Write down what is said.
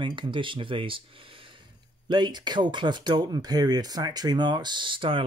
Mint condition of these. Late Colclough Dalton period factory marks, style